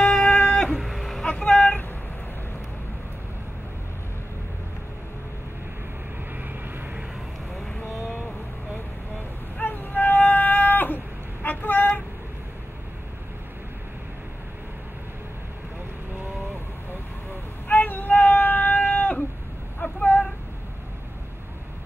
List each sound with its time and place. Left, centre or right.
0.1 s cat: left
0.7 s vehicle: centre
1.2 s vehicle: centre
6.3 s vehicle: right
9.6 s music: left
11.4 s vehicle: left
17.6 s a sound: left